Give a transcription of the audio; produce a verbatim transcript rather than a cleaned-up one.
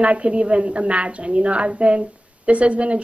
I could even imagine. You know, I've been, this has been a